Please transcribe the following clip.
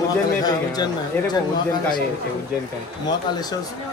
उज्जैन में भी। हाँ, उज्जैन में। ये देखो, उज्जैन का, ये उज्जैन का है। महाकालेश्वर।